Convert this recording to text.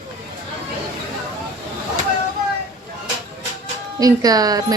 ఇంకా.